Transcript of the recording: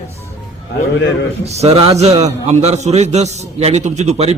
Sir, आज आमदार सुरेश धस यांनी तुमची दुपारी.